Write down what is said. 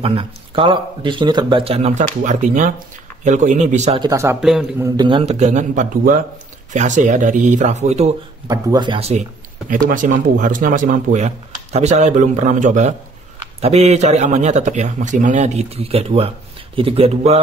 Nah, kalau di sini terbaca 61 artinya elko ini bisa kita supply dengan tegangan 42 VAC ya, dari trafo itu 42 VAC. Nah, itu masih mampu, harusnya masih mampu ya. Tapi saya belum pernah mencoba. Tapi cari amannya tetap ya, maksimalnya di 32. Di 32.